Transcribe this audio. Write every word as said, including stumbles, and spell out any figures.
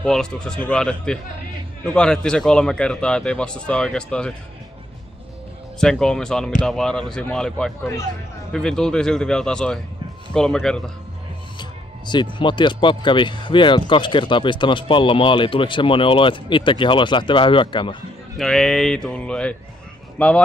Puolustuksessa nukahdettiin, nukahdettiin se kolme kertaa, ettei vastustaja oikeastaan sit sen koommin saanut mitään vaarallisia maalipaikkoja, mutta hyvin tultiin silti vielä tasoihin kolme kertaa. Sitten Matias Papp kävi viereltä kaksi kertaa pistämässä pallo maaliin. Tuliko semmoinen olo, että itsekin haluaisi lähteä vähän hyökkäämään? No ei tullut, ei. Mä vaan